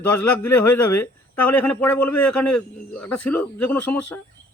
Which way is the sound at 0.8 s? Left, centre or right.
Left.